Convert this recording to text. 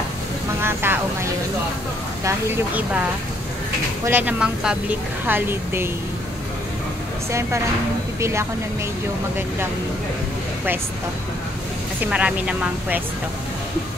Mga tao ngayon. Dahil yung iba, wala namang public holiday. So, ayun, parang pipili ako ng medyo magandang pwesto. Kasi marami namang pwesto.